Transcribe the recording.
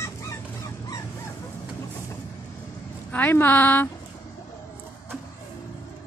Hi, Ma.